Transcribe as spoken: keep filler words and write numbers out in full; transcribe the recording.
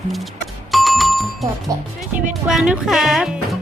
ช่วยชีวิตกวางด้วยครับ